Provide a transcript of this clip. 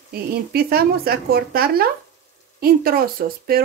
Y empezamos a cortarla en trozos, pero.